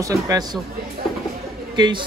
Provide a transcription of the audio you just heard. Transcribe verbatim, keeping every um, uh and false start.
Peso case.